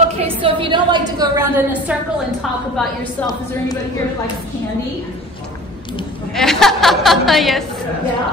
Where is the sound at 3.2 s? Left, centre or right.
Centre.